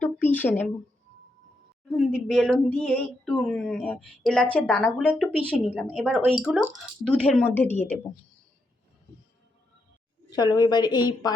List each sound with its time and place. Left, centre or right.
0.0 s a sound: centre
1.9 s speech: centre
10.2 s a woman's voice: centre